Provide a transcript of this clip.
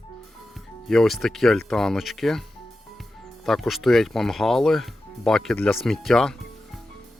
Є ось такі альтаночки. Також стоять мангали, баки для сміття.